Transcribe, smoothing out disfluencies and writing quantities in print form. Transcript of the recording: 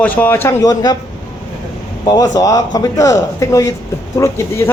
ชช่างยนต์ครับ ปวสคอมพิวเตอร์ เทคโนโลยีธุรกิจดิจิทัล